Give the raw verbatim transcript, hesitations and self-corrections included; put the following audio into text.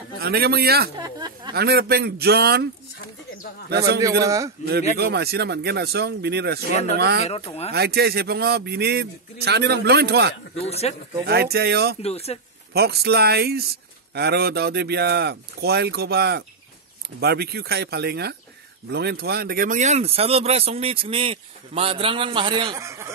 Anege mang ya. Angni repeng John. Nasong biko masina mangen nasong bini restaurant nonga. I T I sepongo bini chani rong blongin thoa. I T I yo. Pork slice aro daude bia coil ko ba barbecue khai phalenga. Blongin thoa ndege mang yan sadal bra songni chini madrang rang mahariang.